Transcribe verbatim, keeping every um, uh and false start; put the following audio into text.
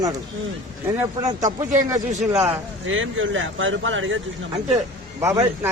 నేను ఎప్పుడైనా తప్పు చేయంగా చూసిలా? ఏం చేయలే, పది రూపాయలు అడిగే చూసినా. అంతే బాబాయ్.